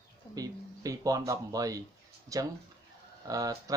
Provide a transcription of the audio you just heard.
2018អញ្ចឹង។